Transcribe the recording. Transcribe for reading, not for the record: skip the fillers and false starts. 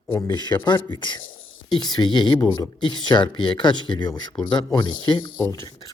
15 yapar? 3. X ve Y'yi buldum. X çarpı Y kaç geliyormuş buradan? 12 olacaktır.